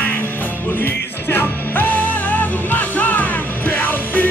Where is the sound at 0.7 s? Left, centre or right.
Left.